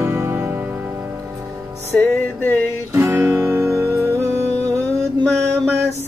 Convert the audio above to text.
Say they should, Mama.